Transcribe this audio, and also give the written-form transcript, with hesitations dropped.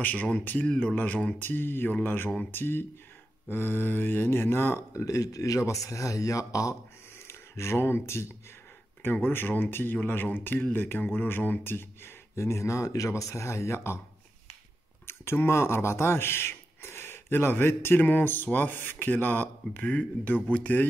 واش gentil ولا gentil ولا gentil؟ يعني هنا الإجابة الصحيحة هي A، gentil. كنقولوش gentil ولا gentil، كنقولو gentil. يعني هنا الإجابة الصحيحة هي A. ثم 14، Il avait tellement soif qu'il a bu deux bouteilles.